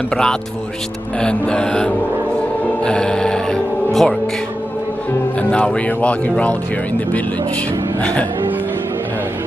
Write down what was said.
Bratwurst and pork. And now we are walking around here in the village.